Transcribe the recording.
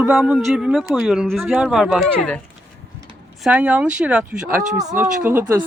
Ben bunu cebime koyuyorum. Rüzgar var bahçede. Sen yanlış yere açmışsın o çikolatası.